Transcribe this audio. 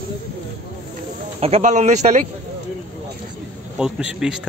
Aka, balon nechtalik? 65 ta.